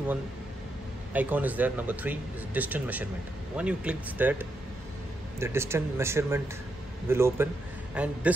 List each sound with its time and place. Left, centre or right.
1.1 s speech: centre